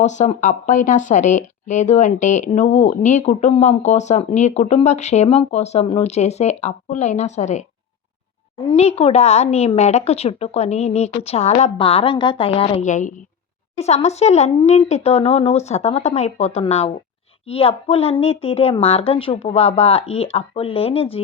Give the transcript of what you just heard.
కోసం అప్పైనా సరే, లేదు అంటే నువ్వు నీ కుటుంబం కోసం, నీ కుటుంబ క్షేమం కోసం నువ్వు చేసే అప్పులైనా సరే, అన్నీ కూడా నీ మెడకు చుట్టుకొని నీకు చాలా భారంగా తయారయ్యాయి. ఈ సమస్యలన్నింటితోనూ నువ్వు సతమతమైపోతున్నావు. ఈ అప్పులన్నీ తీరే మార్గం చూపు బాబా. ఈ అప్పులు లేని.